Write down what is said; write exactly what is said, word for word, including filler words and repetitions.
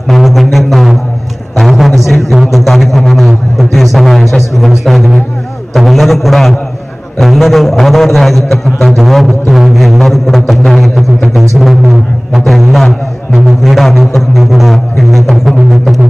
ನಾವು ಗಣ್ಯರನ್ನ ಆಹ್ವಾನಿಸಿ ಈ ಒಂದು ಕಾರ್ಯಕ್ರಮನ ಪ್ರತಿ ಸಲ ಯಶಸ್ವಿಗೊಳಿಸ್ತಾ ಇದ್ದೀವಿ. ತಾವೆಲ್ಲರೂ ಕೂಡ ಎಲ್ಲರೂ ಅವರವರದೇ ಆಗಿರ್ತಕ್ಕಂಥ ಜವಾಬ್ದಾರಿಯಾಗಿ ಎಲ್ಲರೂ ಕೂಡ ತಮ್ಮದೇ ಆಗಿರ್ತಕ್ಕಂಥ ಕೆಲಸಗಳನ್ನು ಮತ್ತೆ ಎಲ್ಲ ನಮ್ಮ ಕ್ರೀಡಾ ನೌಕರರನ್ನು ಕೂಡ ಇಲ್ಲಿ ಕರ್ಕೊಂಡು ಬಂದಿರ್ತಕ್ಕಂಥ.